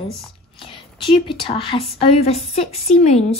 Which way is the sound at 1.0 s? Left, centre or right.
Centre.